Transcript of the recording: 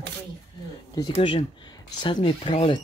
Da ti kažem, sad mi je prolet.